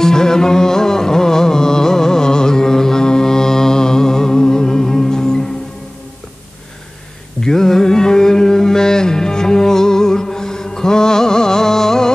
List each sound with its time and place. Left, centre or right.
0.0 s music: centre
7.4 s carnatic music: centre